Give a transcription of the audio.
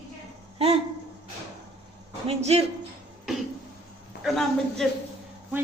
He? Mıncır. Anam mıncır.